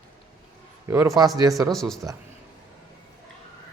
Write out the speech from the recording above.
ఎవరు ఫాస్ట్ చేస్తారో చూస్తా.